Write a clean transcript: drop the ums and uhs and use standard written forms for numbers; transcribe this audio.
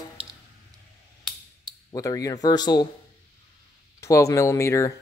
With our universal 12 millimeter.